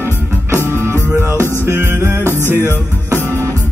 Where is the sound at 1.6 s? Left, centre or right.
Right.